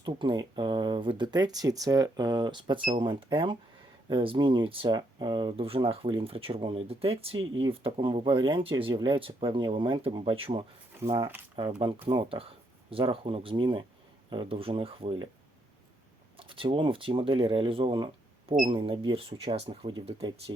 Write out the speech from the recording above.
Наступний вид детекції — це спецелемент М. Змінюється довжина хвилі інфрачервоної детекції, і в такому варіанті з'являються певні елементи, ми бачимо на банкнотах за рахунок зміни довжини хвилі. В цілому в цій моделі реалізовано повний набір сучасних видів детекції.